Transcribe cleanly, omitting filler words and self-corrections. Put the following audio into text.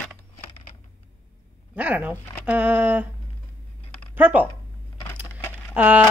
I don't know. Purple.